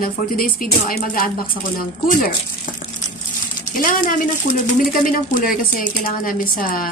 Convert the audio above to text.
For today's video ay mag-unbox ako ng cooler. Kailangan namin ng cooler. Bumili kami ng cooler kasi kailangan namin sa